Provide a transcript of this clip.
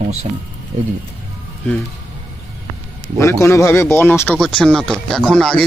সমস্যা নেই। এদিকে। মানে কোনোভাবে নষ্ট করছেন না তো এখন? আগে।